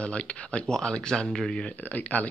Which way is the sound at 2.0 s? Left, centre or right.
Left.